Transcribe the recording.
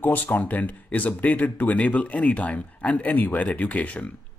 Course content is updated to enable anytime and anywhere education.